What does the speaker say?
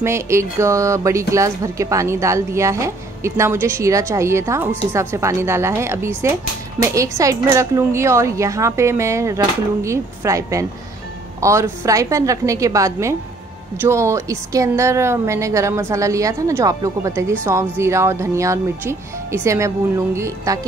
मैं एक बड़ी गिलास भर के पानी डाल दिया है। इतना मुझे शीरा चाहिए था, उस हिसाब से पानी डाला है। अभी इसे मैं एक साइड में रख लूँगी और यहाँ पे मैं रख लूँगी फ्राई पैन। और फ्राई पैन रखने के बाद में जो इसके अंदर मैंने गरम मसाला लिया था ना, जो आप लोग को बताई थी, सौंफ, ज़ीरा और धनिया और मिर्ची, इसे मैं भून लूँगी ताकि।